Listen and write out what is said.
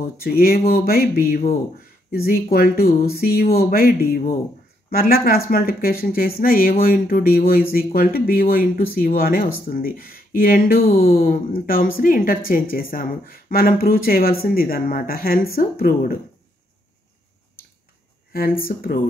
AO by BO is equal to CO by DO. మరలా cross multiplication చేసిన AO into DO is equal to BO into CO అనే వస్తుంది. ఈ రెండు టర్మ్స్ని interchange చేసాము. మనం ప్రూవ్ చేయవలసింది ఇదన్నమాట. Hence proved. Hence proved.